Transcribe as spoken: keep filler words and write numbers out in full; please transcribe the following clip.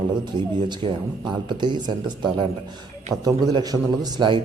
ഉള്ളത്. Three B H K ആണ്. നാൽപ്പത്തേഴ് സെൻറ്റ് സ്ഥലമുണ്ട്. പത്തൊമ്പത് ലക്ഷം എന്നുള്ളത് സ്ലൈറ്റ്.